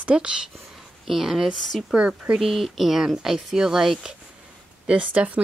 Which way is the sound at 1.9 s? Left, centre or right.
Centre.